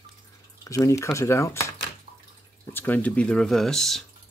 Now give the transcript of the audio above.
Because when you cut it out, it's going to be the reverse.